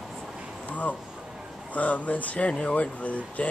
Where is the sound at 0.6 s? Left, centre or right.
Left.